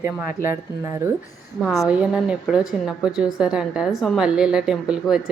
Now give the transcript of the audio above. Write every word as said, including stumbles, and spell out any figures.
మాట్లాడుతున్నారు. మావయ్య నన్ను ఎప్పుడో చిన్నప్పుడు చూసారంట. సో మళ్ళీ ఇలా టెంపుల్కి వచ్చారు.